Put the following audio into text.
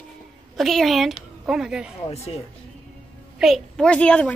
Look at your hand. Oh my god. Oh, I see it. Wait, where's the other one?